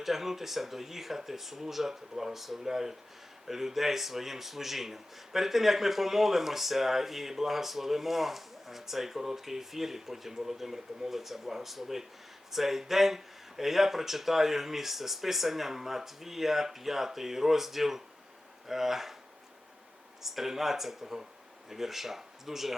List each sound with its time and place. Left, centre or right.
0.0 s speech: centre
20.2 s speech: centre